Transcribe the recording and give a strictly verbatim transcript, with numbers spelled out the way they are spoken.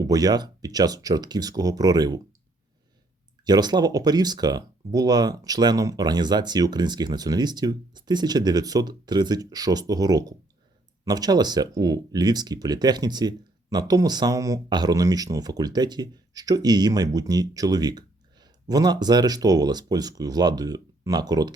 У боях під час Чортківського прориву. Ярослава Опарівська була членом Організації українських націоналістів з тисяча дев'ятсот тридцять шостого року. Навчалася у Львівській політехніці на тому самому агрономічному факультеті, що і її майбутній чоловік. Вона заарештовувалась польською владою на короткий